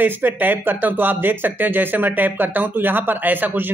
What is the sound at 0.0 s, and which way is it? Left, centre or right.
Speech, right.